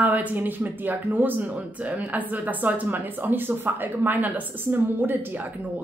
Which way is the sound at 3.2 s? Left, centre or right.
Right.